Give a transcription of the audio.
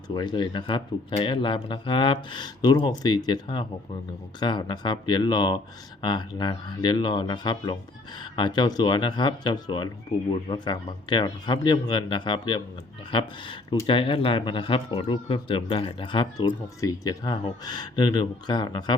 สวยเลยนะครับ ถูกใจ add ไลน์มานะครับ 0647561169 นะครับเหรียญหล่อ เหรียญหล่อนะครับหลวง เจ้าสัวนะครับ เจ้าสัวหลวงปู่บุญวัดกลางบางแก้วนะครับเลี่ยมเงินนะครับเลี่ยมเงินนะครับ ถูกใจ add ไลน์มานะครับขอรูปเพิ่มเติมได้นะครับ 0647561169 นะครับ